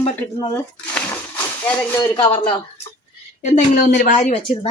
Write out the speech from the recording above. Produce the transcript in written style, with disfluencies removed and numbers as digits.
കിട്ടുന്നത് ഏതെങ്കിലും ഒരു കവറിലോ എന്തെങ്കിലും ഒന്നിൽ വാരി വെച്ചിരുന്നാൽ.